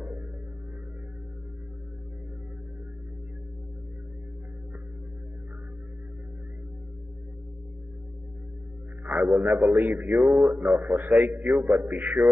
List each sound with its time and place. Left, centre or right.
9.0 s a man's voice: centre